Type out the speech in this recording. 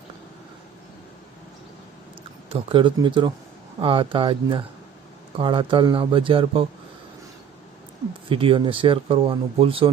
તો ખેડૂત મિત્રો, આ હતા આજના કાળા તલના બજાર ભાવ. વિડીયોને શેર કરવાનું ભૂલશો.